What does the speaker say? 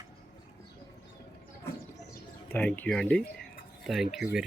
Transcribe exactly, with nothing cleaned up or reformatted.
Thank you అండి. Thank you very.